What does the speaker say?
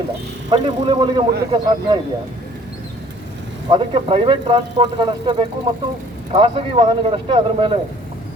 ಇಲ್ಲ. ಹಳ್ಳಿ ಮೂಲೆ ಮೂಲೆಗೆ ಮುಟ್ಲಿಕ್ಕೆ ಸಾಧ್ಯ ಇದೆಯಾ? ಅದಕ್ಕೆ ಪ್ರೈವೇಟ್ ಟ್ರಾನ್ಸ್ಪೋರ್ಟ್ಗಳಷ್ಟೇ ಬೇಕು ಮತ್ತು ಖಾಸಗಿ ವಾಹನಗಳಷ್ಟೇ ಅದರ ಮೇಲೆ.